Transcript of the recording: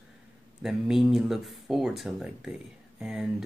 that made me look forward to leg day. And